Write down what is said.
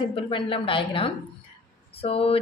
Simple pendulum diagram. So